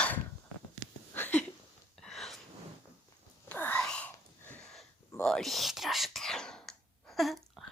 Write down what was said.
Boli troszkę.